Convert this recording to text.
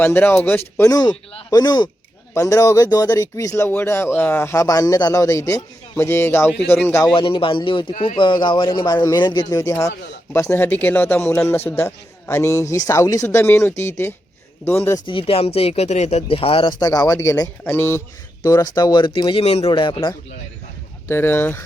15 August, Punhun Punhun, 15 August 2021ला वड हा बांधण्यात आला होता इथे. म्हणजे गावकी करून गाववाल्यांनी बांधली होती. खूप गाववाल्यांनी मेहनत घेतली होती. हा बसण्यासाठी केला होता मुलांनासुद्धा आणि ही सावलीसुद्धा मेन होती इथे. दोन रस्ते जिथे आमचे एकत्र येतात, हा रस्ता गावात गेला आहे आणि तो रस्ता वरती म्हणजे मेन रोड आहे आपला. तर.